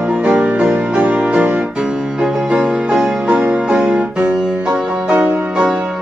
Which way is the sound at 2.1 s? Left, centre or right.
Centre.